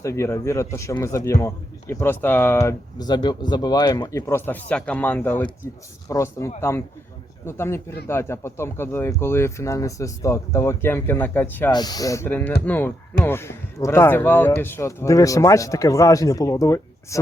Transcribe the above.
Віра, віра, то, що ми заб'ємо. І просто забиваємо, і просто вся команда летить. Просто, ну там не передать, а потім, коли фінальний свисток, того Кемкіна качать, тренер, ну, в роздівалки, що творилося. Дивишся матч, таке враження було. Ну,